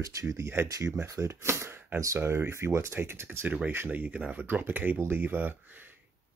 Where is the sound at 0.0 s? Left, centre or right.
Right.